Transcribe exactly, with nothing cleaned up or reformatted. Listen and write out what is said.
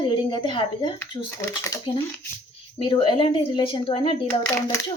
Reading అయితే హ్యాపీగా చూసుకోవచ్చు, ఓకేనా? మీరు ఎలాంటి రిలేషన్తో అయినా డీల్ అవుతూ ఉండొచ్చు.